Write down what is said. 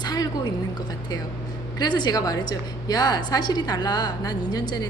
살고 있는 것 같아요. 그래서 제가 말했죠. 야, 사실이 달라. 난 2년 전에.